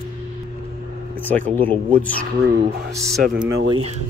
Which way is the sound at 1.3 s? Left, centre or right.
Centre.